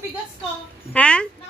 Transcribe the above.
Bigas ko. Ha?